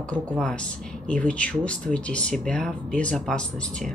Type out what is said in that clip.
Вокруг вас, и вы чувствуете себя в безопасности.